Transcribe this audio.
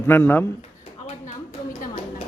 আপনার নাম? আমার নাম প্রমিতা মান্না।